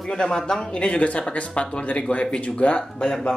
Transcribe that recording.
Ini udah matang. Ini juga saya pakai spatula dari Go Happy juga. Banyak banget.